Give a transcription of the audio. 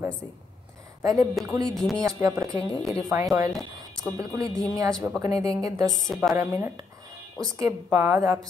वैसे ही। पहले बिल्कुल ही धीमी आंच पे आप रखेंगे, ये रिफाइंड ऑयल है, इसको बिल्कुल ही धीमी आंच पे पकने देंगे 10 से 12 मिनट। उसके बाद आप।